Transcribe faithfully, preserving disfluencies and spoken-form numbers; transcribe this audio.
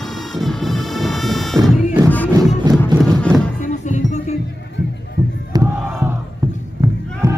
Alegría, alegría. Hacemos el enfoque.